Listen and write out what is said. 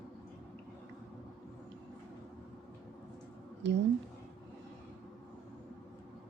Yun.